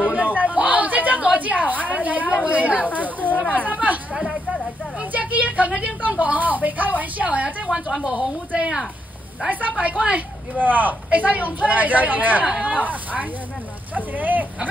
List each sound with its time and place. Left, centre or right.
0.0 s chatter: right
0.4 s a sound: right
2.0 s a woman's voice: right
2.9 s speech: left
3.7 s a woman's voice: right
4.1 s speech: centre
5.1 s a woman's voice: right
8.0 s a woman's voice: centre
9.5 s a woman's voice: right
10.6 s speech: right
12.4 s a woman's voice: right
12.7 s speech: right